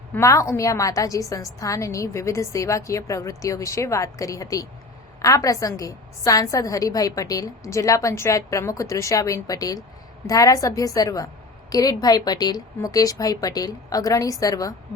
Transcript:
મા ઉમિયા માતાજી સંસ્થાનની વિવિધ સેવાકીય પ્રવૃત્તિઓ વિશે વાત કરી હતી. આ પ્રસંગે સાંસદ હરિભાઈ પટેલ, જિલ્લા પંચાયત પ્રમુખ તૃષાબેન પટેલ, ધારાસભ્ય સર્વ કિરીટભાઈ પટેલ, મુકેશભાઈ પટેલ, અગ્રણી સર્વ.